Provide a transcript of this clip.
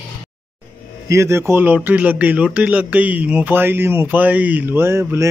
ये देखो लॉटरी लग गई, लॉटरी लग गई, मोबाइल ही मोबाइल, वह ब्लैक।